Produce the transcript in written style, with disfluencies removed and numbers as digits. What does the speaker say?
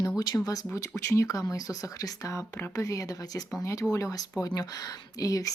Научим вас быть учениками Иисуса Христа, проповедовать, исполнять волю Господню. И